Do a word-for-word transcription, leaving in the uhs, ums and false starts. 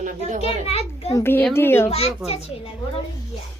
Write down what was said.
Video. বাচ্চা ছেলে।